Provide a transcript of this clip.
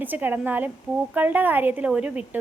കിടന്നാലും പൂക്കളുടെ കാര്യത്തിൽ ഒരു വിട്ടു.